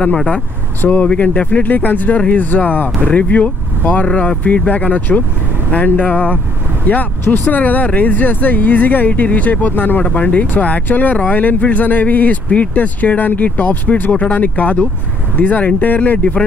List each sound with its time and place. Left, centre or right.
0.8 s speech: left